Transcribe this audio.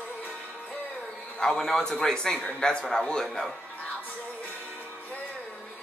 I would know it's a great singer. That's what I would know.